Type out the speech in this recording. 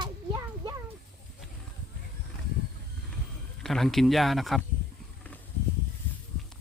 กำลังกินหญ้านะครับ